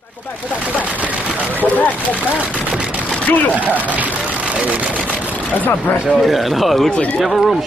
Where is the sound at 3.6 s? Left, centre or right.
Right.